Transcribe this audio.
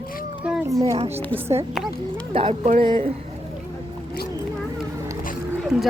মেয়ে আসতেছে, তারপরে।